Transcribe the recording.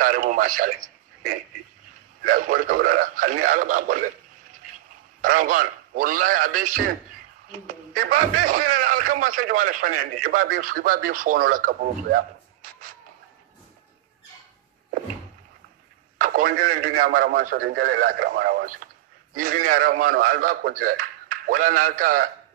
Kaari mu mansa le ti. La ko wala la, ali niŋ Ala be a bori le. Rahman, wallahi a be seŋ. I be a bee seŋ na le, ali ka mansa jumaa le faniyandi. I be a bee fo noo la kaburoo to yaa. A ko nte le duniyaa mara mansoo ti, nte le laakira mara mansoo ti. Ɲiŋ duniyaa Rahmaanoo, ali be a konti la. Wala niŋ ali taa.